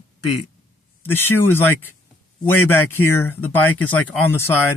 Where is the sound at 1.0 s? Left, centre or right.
Centre.